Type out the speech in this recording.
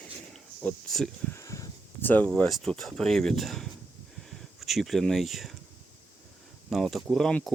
От це весь тут привід вчіплений на отаку рамку.